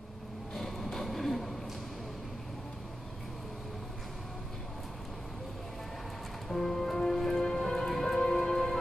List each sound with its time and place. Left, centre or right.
0.6 s vehicle: centre
6.5 s music: centre